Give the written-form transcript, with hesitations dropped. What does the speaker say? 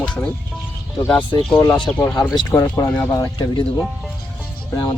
সমস্যা নেই। তো গাছে করলা আসার পর হারভেস্ট করার পর আমি আবার একটা ভিডিও দেবো। আমাদের।